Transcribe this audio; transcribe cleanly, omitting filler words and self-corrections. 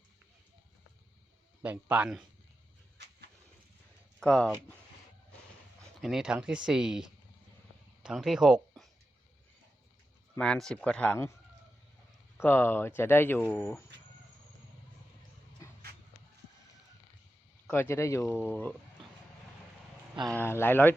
แบ่งปัน ก็ อันนี้ถังที่ 4 ถังที่ 6 ประมาณ 10 กว่าถัง ก็จะได้อยู่ หลายร้อย